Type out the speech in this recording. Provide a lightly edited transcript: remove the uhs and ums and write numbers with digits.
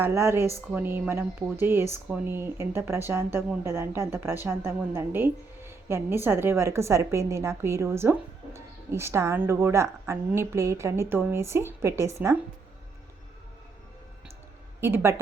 Colour వేసుకొని మనం పూజ చేసుకొని ఎంత ప్రశాంతంగా ఉంటుందంటే అంత ప్రశాంతంగా ఉందండి. ఇవన్నీ సదిరే వరకు సరిపోయింది నాకు ఈరోజు. ఈ స్టాండ్ కూడా అన్ని ప్లేట్లన్నీ తోమేసి పెట్టేసిన. ఇది బట్టలు.